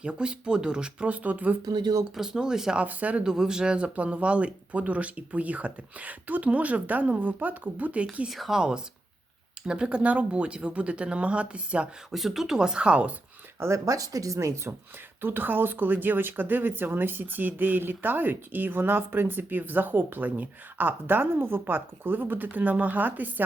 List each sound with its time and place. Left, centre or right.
0.0 s speech: right
2.1 s speech: centre
2.8 s speech: right
3.2 s speech: centre; by 8.0 s right
8.3 s speech: centre; by 11.9 s right
12.1 s speech: centre; by 13.1 s right
13.6 s speech: right
15.2 s speech: right